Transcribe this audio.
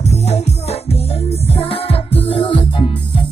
Hanging sak turuti.